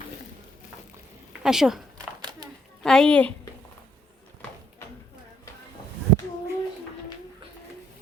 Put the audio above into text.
আসো, আইয়ে।